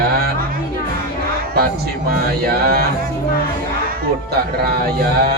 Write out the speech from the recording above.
ปัจฉิมายะ อุตรายะ